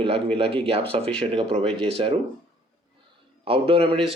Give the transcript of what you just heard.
విల్లాకి gap సఫిషియెంట్గా provide చేశారు. Outdoor amenities.